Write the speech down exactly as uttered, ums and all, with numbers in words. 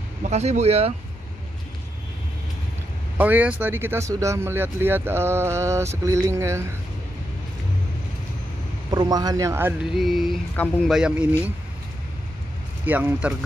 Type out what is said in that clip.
Makasih Bu ya. Oke guys, tadi kita sudah melihat-lihat uh, sekeliling uh, perumahan yang ada di Kampung Bayam ini yang tergabung.